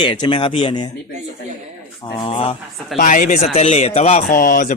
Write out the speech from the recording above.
ใช่ไหมครับพี่อันนี้ นี่เป็นสแตนเลส อ๋อปลายเป็นสแตนเลสแต่ว่าคอจะ